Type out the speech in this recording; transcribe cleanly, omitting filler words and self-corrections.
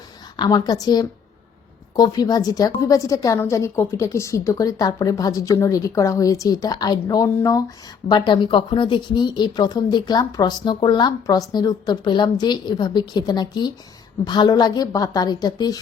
আমার কাছে কফি ভাজিটা কেন জানি কফিটাকে সিদ্ধ করে তারপরে ভাজির জন্য রেডি করা হয়েছে, এটা I don't know, but আমি কখনো দেখিনি, এই প্রথম দেখলাম। প্রশ্ন করলাম, প্রশ্নের উত্তর পেলাম যে এভাবে খেতে নাকি ভালো লাগে বা তার এটাতে।